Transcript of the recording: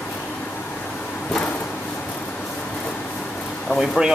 And we bring